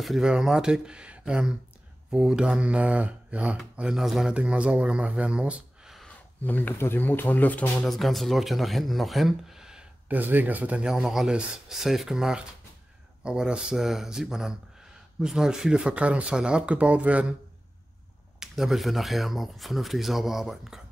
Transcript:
Für die Variomatik, wo dann ja, alle Naseleine Ding mal sauber gemacht werden muss. Und dann gibt es noch die Motorenlüftung und das Ganze läuft ja nach hinten noch hin. Deswegen, das wird dann ja auch noch alles safe gemacht. Aber das sieht man dann. Müssen halt viele Verkleidungsteile abgebaut werden, damit wir nachher auch vernünftig sauber arbeiten können.